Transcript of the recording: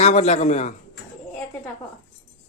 କାଁ ବଦଲା କମିଆ? ଏତେଟା।